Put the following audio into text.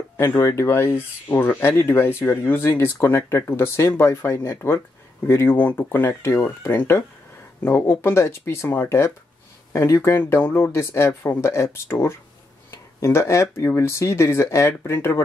Android device or any device you are using is connected to the same Wi-Fi network where you want to connect your printer. Now open the HP Smart app and you can download this app from the App Store. In the app you will see there is an add printer button.